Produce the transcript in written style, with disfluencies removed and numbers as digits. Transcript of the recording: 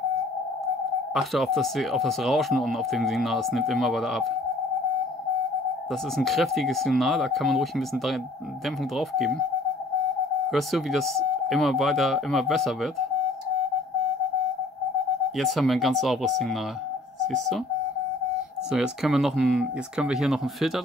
Achte auf das Rauschen und auf dem Signal, es nimmt immer weiter ab. Das ist ein kräftiges Signal, da kann man ruhig ein bisschen Dämpfung drauf geben. Hörst du, wie das immer weiter, immer besser wird? Jetzt haben wir ein ganz sauberes Signal. Siehst du? So, jetzt können wir hier noch einen Filter